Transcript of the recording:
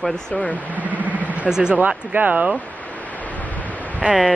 Before the storm, because there's a lot to go. And